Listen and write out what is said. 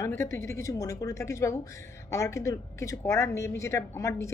অনামিকা, তুই যদি কিছু মনে করে থাকিস বাবু, আমার কিন্তু কিছু করার নেই। আমি যেটা আমার নিজের।